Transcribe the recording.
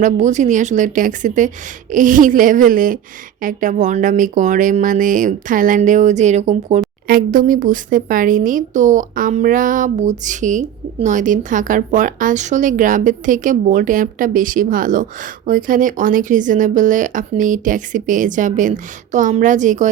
বুঝিনি আসলে ট্যাক্সিতে এই লেভেলে একটা ভণ্ডামি করে, মানে থাইল্যান্ডেও যে এরকম একদমই বুঝতে পারিনি। তো আমরা বুঝছি 9 দিন থাকার পর আসলে গ্রাবের থেকে বোল্ট অ্যাপটা বেশি ভালো, ওইখানে অনেক রিজনেবলে আপনি ট্যাক্সি পেয়ে যাবেন। তো আমরা যে